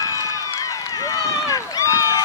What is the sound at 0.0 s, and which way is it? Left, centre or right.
Run, left.